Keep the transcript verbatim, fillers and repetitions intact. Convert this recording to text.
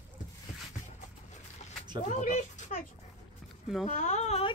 Przepychota. Chodź. No. Chodź.